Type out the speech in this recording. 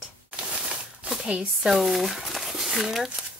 Okay, so here.